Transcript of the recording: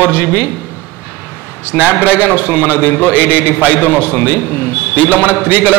GB Snapdragon వస్తుంది మనకు దీంట్లో 885 తో వస్తుంది. దీంట్లో మనకు 3 కలర్.